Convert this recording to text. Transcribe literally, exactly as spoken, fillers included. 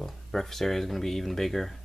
Breakfast area is gonna be even bigger.